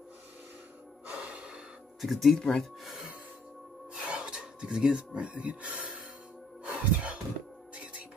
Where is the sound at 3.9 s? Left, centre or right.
Right.